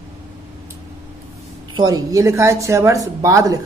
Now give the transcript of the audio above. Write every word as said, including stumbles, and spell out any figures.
Sorry ये लिखा है छह वर्ष बाद लिखा।